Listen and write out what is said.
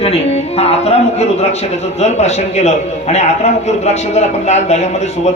ठिकाणी हा 11 मुखी रुद्राक्ष त्याचं जल प्राशन केलं आणि 11 मुखी रुद्राक्ष जर आपण लाल धाग्यामध्ये सोबत.